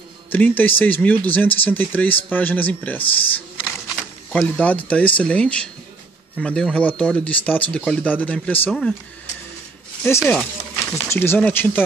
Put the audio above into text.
36.263 páginas impressas. Qualidade está excelente. Eu mandei um relatório de status de qualidade da impressão, né? Esse aí, ó. Utilizando a tinta.